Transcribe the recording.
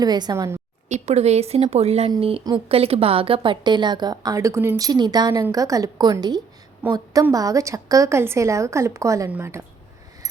వేసామన్నమాట. ఇప్పుడు వేసిన పొళ్ళన్నీ ముక్కలకి బాగా పట్టేలాగా అడుగు నుంచి నిదానంగా కలుపుకోండి. మొత్తం బాగా చక్కగా కలిసేలాగా కలుపుకోవాలన్నమాట.